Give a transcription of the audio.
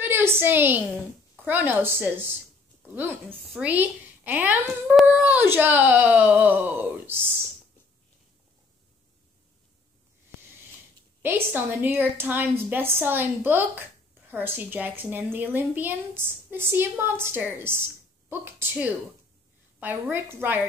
Introducing Kronos' gluten-free Ambrosios. Based on the New York Times best-selling book, Percy Jackson and the Olympians, The Sea of Monsters, Book 2, by Rick Riordan.